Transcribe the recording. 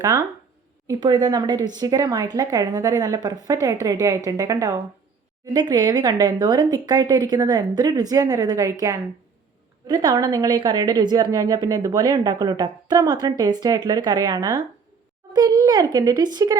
ഇപ്പോൾ ഇത് നമ്മുടെ രുചികരമായിട്ടുള്ള കിഴങ്ങ് കറി നല്ല പെർഫെക്റ്റ് ആയിട്ട് റെഡി ആയിട്ടുണ്ട്. കണ്ടോ, ഇതിന്റെ ഗ്രേവി കണ്ടോ എന്തോരം തിക്കായിട്ടിരിക്കുന്നത്. എന്തൊരു രുചിയാണെന്നറിയോ ഇത് കഴിക്കാൻ. ഒരു തവണ നിങ്ങൾ ഈ കറിയുടെ രുചി അറിഞ്ഞു കഴിഞ്ഞാൽ പിന്നെ ഇതുപോലെ ഉണ്ടാക്കുള്ളൂ കേട്ടോ. അത്രമാത്രം ടേസ്റ്റി ആയിട്ടുള്ളൊരു കറിയാണ്. അപ്പോൾ എല്ലാവർക്കും എന്റെ രുചികര.